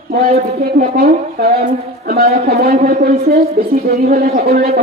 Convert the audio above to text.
মই আৰু বিশেষ নকওঁ, কাৰণ আমাৰ সময় হৈ পৰিছে, বেছি দেৰি হ'লে সকলোৰে।